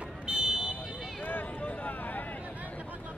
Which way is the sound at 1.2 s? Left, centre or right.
Left.